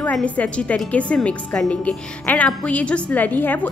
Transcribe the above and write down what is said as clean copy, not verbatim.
And इसे अच्छी तरीके से मिक्स कर लेंगे। एंड आपको ये जो स्लरी है वो